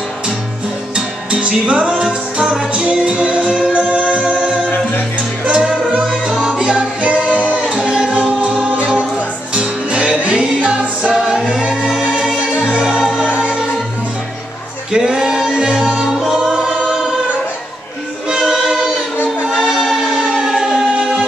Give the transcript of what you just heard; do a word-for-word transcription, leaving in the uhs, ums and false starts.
Si vas para Chile, te ruego, viajero, le digas a ella que de amor me muero.